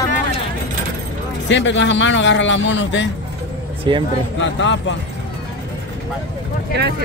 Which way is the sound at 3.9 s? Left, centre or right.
Right.